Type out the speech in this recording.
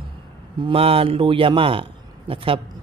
มารุยาม่านะครับ